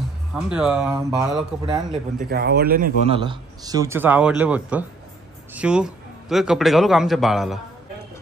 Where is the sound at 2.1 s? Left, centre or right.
Right.